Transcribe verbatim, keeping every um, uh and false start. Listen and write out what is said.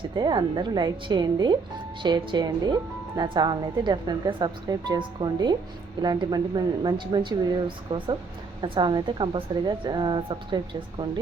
నచ్చితే అందరూ లైక్ చేయండి, షేర్ చేయండి. నా ఛానల్ అయితే డెఫినెట్గా సబ్స్క్రైబ్ చేసుకోండి. ఇలాంటి మంచి మంచి మంచి వీడియోస్ కోసం నా ఛానల్ అయితే కంపల్సరీగా సబ్స్క్రైబ్ చేసుకోండి.